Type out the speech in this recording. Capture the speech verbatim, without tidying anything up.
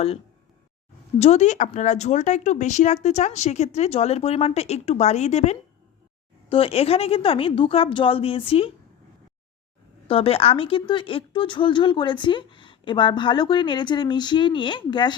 যদি আপনারা ঝোলটা একটু বেশি রাখতে চান, সেক্ষেত্রে জলের পরিমাণটা একটু বাড়িয়ে দেবেন। তো এখানে কিন্তু আমি দু কাপ জল দিয়েছি, তবে আমি কিন্তু একটু ঝোল ঝোল করেছি। এবার ভালো করে নেড়েচেড়ে মিশিয়ে নিয়ে গ্যাস।